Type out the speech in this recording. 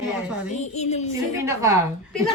Iinom Sino pinaka?